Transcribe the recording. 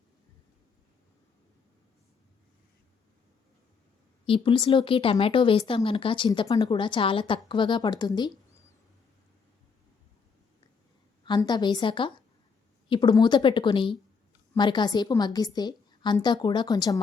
ఈ పులుసులోకి టమాటో వేస్తాం కనుక చింతపండు కూడా చాలా తక్కువగా పడుతుంది. అంతా వేశాక ఇప్పుడు మూత పెట్టుకొని మరి కాసేపు మగ్గిస్తే అంతా కూడా కొంచెం.